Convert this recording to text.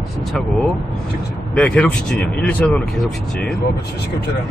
신차고. 직진. 네, 계속 직진이요. 1, 2차선으로 계속 직진. 그 앞에 70km짜리.